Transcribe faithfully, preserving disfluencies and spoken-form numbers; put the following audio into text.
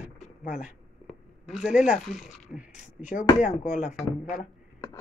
Voilà. Vous allez la filtrer. J'ai oublié encore, la famille. Voilà.